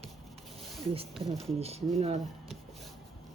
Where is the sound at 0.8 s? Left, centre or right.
Centre.